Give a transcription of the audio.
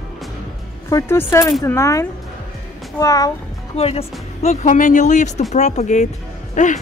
For $2.79. Wow, gorgeous. Look how many leaves to propagate.